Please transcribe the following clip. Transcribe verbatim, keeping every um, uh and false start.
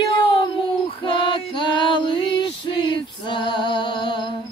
Черемуха колышется.